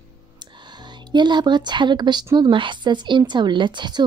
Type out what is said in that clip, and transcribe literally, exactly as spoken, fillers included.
يلا بغات تحرك باش تنوض، ما حسات إمتى ولا تحتو.